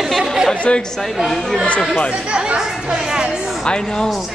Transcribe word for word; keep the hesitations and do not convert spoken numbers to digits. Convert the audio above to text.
I'm so excited. This is gonna be so fun. I know.